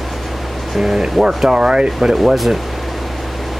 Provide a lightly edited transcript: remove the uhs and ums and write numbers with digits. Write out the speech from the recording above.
And it worked all right, but it wasn't.